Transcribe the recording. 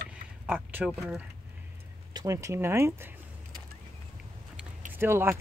October 29th. Still lots